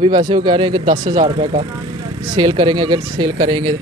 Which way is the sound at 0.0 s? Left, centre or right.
Centre.